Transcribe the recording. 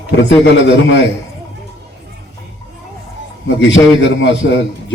प्रत्येकाला धर्म आहे, मग ईसाई धर्म असेल.